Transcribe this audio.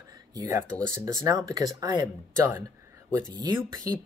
You have to listen to this now because I am done with you people.